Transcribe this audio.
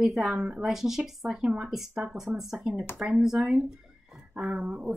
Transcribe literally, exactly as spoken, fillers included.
With um, relationships, it's like you might be stuck or someone's stuck in the friend zone, um, or